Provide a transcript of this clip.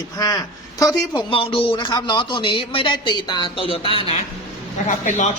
15 เท่าที่ผมมองดูนะครับล้อตัวนี้ไม่ได้ตีตาโตโยต้านะครับ เป็นล้อ